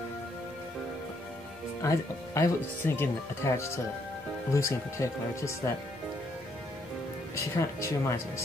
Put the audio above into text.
I was thinking attached to Lucy in particular, just that she reminds me of